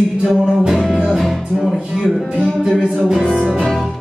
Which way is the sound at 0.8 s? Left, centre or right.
Centre.